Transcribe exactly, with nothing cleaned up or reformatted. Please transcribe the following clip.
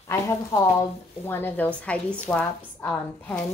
I have hauled one of those Heidi Swapp's um, pen.